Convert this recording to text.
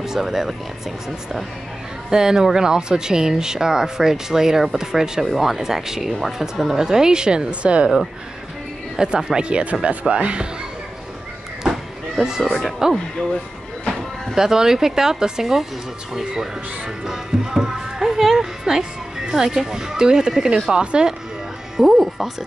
Just over there looking at sinks and stuff. Then we're gonna also change our fridge later, but the fridge that we want is actually more expensive than the reservation, so it's not from IKEA, it's from Best Buy. This is what we're doing. Oh, is that the one we picked out, the single? This is a 24-inch single. Oh yeah, it's nice. I like it. Do we have to pick a new faucet? Yeah. Ooh, faucet.